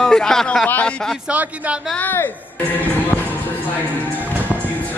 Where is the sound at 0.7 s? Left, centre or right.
Left.